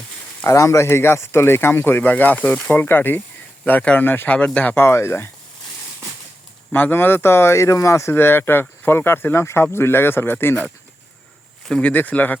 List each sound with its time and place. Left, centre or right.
0.4 s speech: left
4.3 s speech: centre
4.8 s speech: left
6.7 s speech: left
11.7 s speech: centre